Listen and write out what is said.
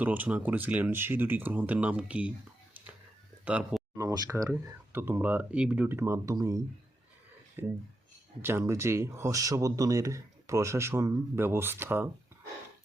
রচনা করেছিলেন, সেই দুটি গ্রন্থের নাম কি? তারপর নমস্কার। তো তোমরা এই ভিডিওটির মাধ্যমে জানবে যে হর্ষবর্ধনের প্রশাসন ব্যবস্থা।